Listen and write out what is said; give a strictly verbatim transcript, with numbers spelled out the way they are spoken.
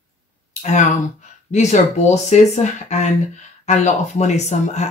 Um, these are bosses and a lot of money. Some.